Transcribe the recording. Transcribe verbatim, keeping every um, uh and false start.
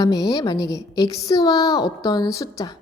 다음에 만약에 x와 어떤 숫자.